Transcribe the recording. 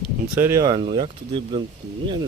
Ну це реально, як туди, блін, ну я не.